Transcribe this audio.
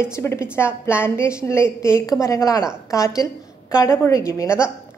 വെച്ചുപിടിപ്പിച്ച പ്ലാന്റേഷനിലെ തേക്ക് മരങ്ങളാണ് കാറ്റിൽ കടപുഴകി വീണത്.